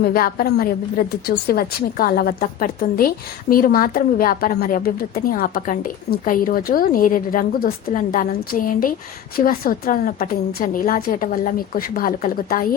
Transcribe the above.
మీ వ్యాపారం మరియు అభివృద్ధి చూసి వచ్చి మీ కాళ్ళ వద్దకు పడుతుంది. మీరు మాత్రం మీ వ్యాపారం మరియు అభివృద్ధిని ఆపకండి. ఇంకా ఈరోజు నేరేడు రంగు దుస్తులను దానం చేయండి. శివ స్తోత్రాలను పఠించండి. ఇలా చేయటం వల్ల మీకు శుభాలు కలుగుతాయి.